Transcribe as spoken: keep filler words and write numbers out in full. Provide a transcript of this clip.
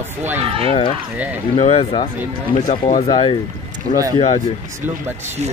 Fine. Eh. Yeah. Imeweza, imechapa wazai. Unasikiaje? Slow but sure.